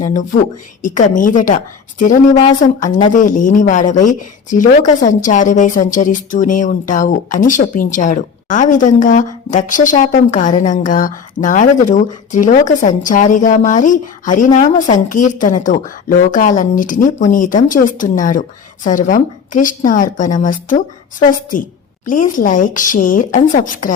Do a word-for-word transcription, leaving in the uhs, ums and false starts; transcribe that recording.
నువ్వు ఇక మీదట స్థిర నివాసం అన్నదే లేనివాడవై త్రిలోక సంచారివై సంచరిస్తూనే ఉంటావు అని శపించాడు. ఆ విధంగా దక్షశాపం కారణంగా నారదుడు త్రిలోక సంచారిగా మారి హరినామ సంకీర్తనతో లోకాలన్నిటినీ పునీతం చేస్తున్నాడు. సర్వం కృష్ణార్పణమస్తు. స్వస్తి. Please like, share and subscribe.